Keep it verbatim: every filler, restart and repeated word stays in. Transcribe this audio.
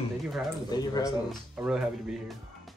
Thank you for having us. Thank you for having us. I'm really happy to be here.